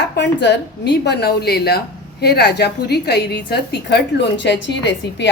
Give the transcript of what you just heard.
आपण जर मी बनवलेलं हे राजापुरी कैरीचं तिखट लोणच्याची रेसिपी.